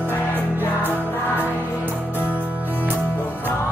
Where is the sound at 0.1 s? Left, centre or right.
Left.